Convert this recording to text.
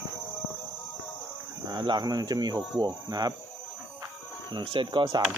หลักหนึ่งจะมี6บ่วงนะครับ หนึ่งเซตก็